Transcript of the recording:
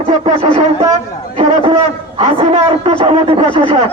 যে প্রশাসনটা সেটা ছিল হাসিনার তোষামোদী প্রশাসন।